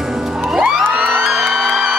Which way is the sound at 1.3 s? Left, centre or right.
Centre.